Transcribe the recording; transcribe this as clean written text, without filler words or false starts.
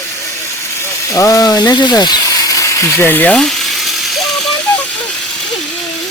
Aa, ne kadar güzel ya. Ya ben de yapmak istedim.